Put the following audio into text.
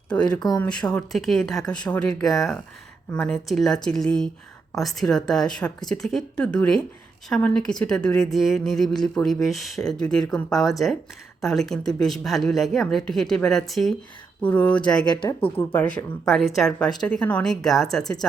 তো এরকম শহর থেকে, ঢাকা শহরের মানে চিল্লাচিল্লি, অস্থিরতা সব কিছু থেকে একটু দূরে, সামান্য কিছুটা দূরে দিয়ে নিরিবিলি পরিবেশ যদি এরকম পাওয়া যায় তাহলে কিন্তু বেশ ভালোই লাগে। আমরা একটু হেঁটে বেড়াচ্ছি পুরো জায়গাটা, পুকুর পাড়ে চারপাশটা, এখানে অনেক গাছ আছে।